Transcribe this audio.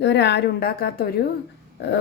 ഇതുവരെ ആരും ഉണ്ടാക്കാത്തൊരു.